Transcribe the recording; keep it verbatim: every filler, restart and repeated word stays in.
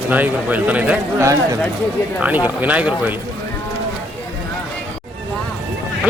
விநாயகர் கோயில் தானே இது? ஆணிக்கம் விநாயகர் கோயில்.